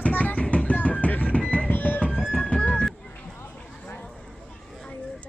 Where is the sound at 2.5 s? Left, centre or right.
Left.